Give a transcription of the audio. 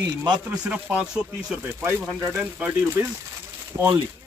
मात्र सिर्फ 530 रुपए, 530 rupees only.